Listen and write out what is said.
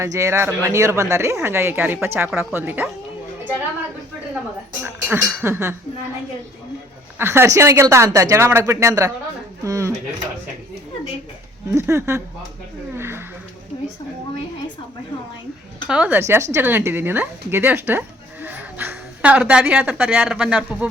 ಜಯರಾರ್ ಮನಿಯವ್ರು ಬಂದಾರ್ರಿ, ಹಂಗಾಗಿ ಯಾರಿಪ್ಪ ಚಾ ಕೊಡಕ್ ಹೋದ್ಲಿಗ. ಜಗಳ ಮಾಡಕ್ ಬಿಟ್ಬಿಡ್ರಿ ನಮಗ. ಅರ್ಶಿನ ಗೆಲ್ತಾ ಅಂತ ಜಗಳ ಮಾಡಕ್ ಬಿಟ್ನಿ ಅಂದ್ರ. ಹೌದು ಹರ್ಷಿ, ಅಷ್ಟು ಜಗಳ ಗಂಟಿದಿ ನೀನು ಗೆದೆ ಅಷ್ಟು. ಅವ್ರ ದಾದಿ ಹೇಳ್ತಿರ್ತಾರೆ, ಯಾರು ಬಂದ ಅವ್ರ ಪುಪ್ಪು.